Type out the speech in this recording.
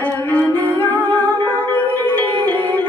ብንያማዊ።